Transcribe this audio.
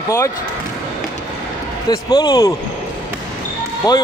Pojď. Jste spolu. Bojuj.